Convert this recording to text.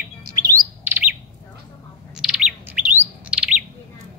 Sữa số 1 cạnh số 2. Chia 5.